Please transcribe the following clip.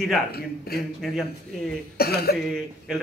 Girar durante el.